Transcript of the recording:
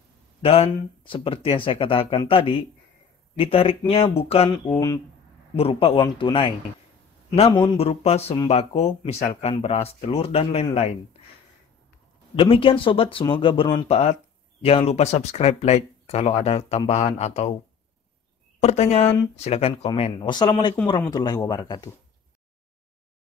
Dan seperti yang saya katakan tadi, ditariknya bukan berupa uang tunai, namun berupa sembako, misalkan beras, telur, dan lain-lain. Demikian sobat, semoga bermanfaat. Jangan lupa subscribe, like. Kalau ada tambahan atau pertanyaan, silakan komen. Wassalamualaikum warahmatullahi wabarakatuh.